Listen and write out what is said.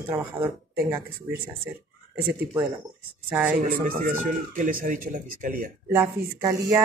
Trabajador tenga que subirse a hacer ese tipo de labores. O sea, sobre la investigación, ¿qué les ha dicho la Fiscalía? La Fiscalía.